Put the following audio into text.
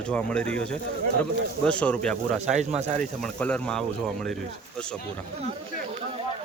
જોવા મળી રહ્યો છે, બરાબર? 200 રૂપિયા પૂરા. સાઇઝમાં સારી છે, પણ કલરમાં આવું જોવા મળી રહ્યું છે. 200 પૂરા.